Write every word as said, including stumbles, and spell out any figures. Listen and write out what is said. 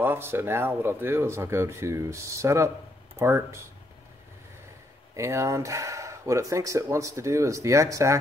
Off. So now what I'll do is I'll go to Setup, Part, and what it thinks it wants to do is the x-axis.